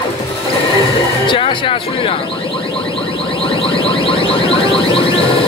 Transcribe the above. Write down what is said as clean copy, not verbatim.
加下去啊！